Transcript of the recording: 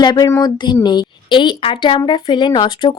ল্যাবের মধ্যে নেই। এই আটা আমরা ফেলে নষ্ট।